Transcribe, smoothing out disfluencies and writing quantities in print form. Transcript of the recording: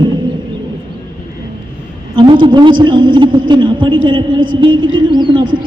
আমরা তো বলেছিলাম, আমরা যদি করতে না পারি তাহলে আপনারা সিবিআইকে দিন, আমার কোনো আপত্তি।